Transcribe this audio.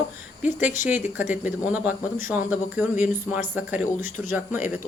Bir tek şeye dikkat etmedim, ona bakmadım. Şu anda bakıyorum, Venüs Mars'la kare oluşturacak mı? Evet.